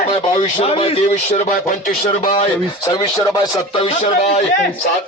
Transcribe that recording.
2200 रुपये, 2300 रुपये, 2500 रुपये, 2600 रुपये, 2700 रुपये, 7.